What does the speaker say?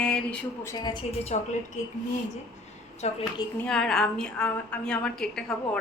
রিশু বসে গেছে এই যে চকলেট কেক নিয়ে, এই যে চকলেট কেক নিয়ে। আর আমি আমার কেকটা খাবো।